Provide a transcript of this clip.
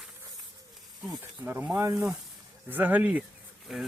Тут нормально. Взагалі,